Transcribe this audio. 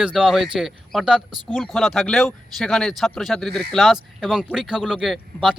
দেওয়া হয়েছে। অর্থাৎ স্কুল খোলা থাকলেও সেখানে ছাত্রছাত্রীদের ক্লাস এবং পরীক্ষাগুলোকে বাতিল।